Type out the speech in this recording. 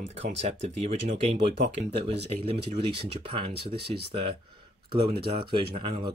The concept of the original Game Boy Pocket that was a limited release in Japan. So this is the glow-in-the-dark version of Analogue.